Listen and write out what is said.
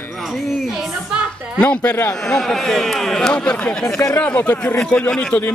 Sì. Non per Ravoto, non perché Ravoto è più rincoglionito di